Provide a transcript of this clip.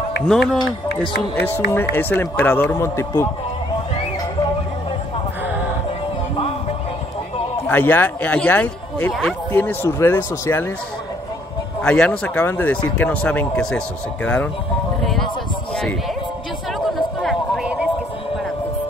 No, no, es el emperador Montipuk. Allá él tiene sus redes sociales. Allá nos acaban de decir que no saben qué es eso. Se quedaron. ¿Redes sociales? Sí. Yo solo conozco las redes que son para pescar.